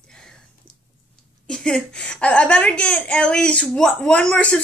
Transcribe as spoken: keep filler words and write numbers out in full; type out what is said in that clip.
I, I better get at least one, one more subscriber.